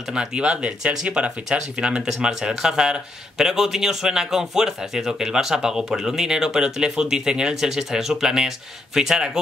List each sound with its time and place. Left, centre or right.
0.1 s speech: centre